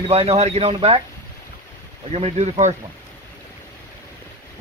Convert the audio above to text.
Anybody know how to get on the back? Or you want me to do the first one?